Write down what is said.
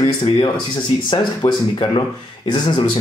Este video, si es así, sabes que puedes indicarlo. Estás en Solucionando.